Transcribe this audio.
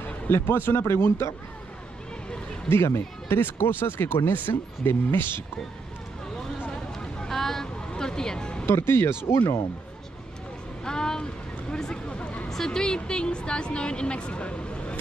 ¿Les puedo hacer una pregunta? Dígame, tres cosas que conocen de México. Tortillas. Tortillas, uno. What is it called? So three things that's known in Mexico.